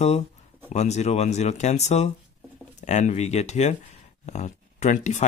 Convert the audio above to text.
1 0 1 0 cancel, and we get here 25.